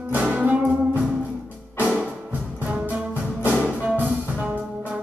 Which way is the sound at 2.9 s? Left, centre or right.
Right.